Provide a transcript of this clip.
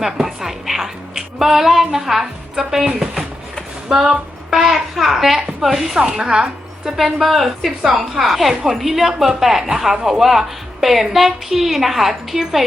แบบมาใส่นะคะ เบอร์แรกนะคะ จะเป็น เบอร์8ค่ะ และเบอร์ที่ 2 นะคะ จะเป็นเบอร์ 12 ค่ะ เหตุผลที่เลือกเบอร์ 8 นะคะ เพราะว่าเป็นเลขที่นะคะที่เฟย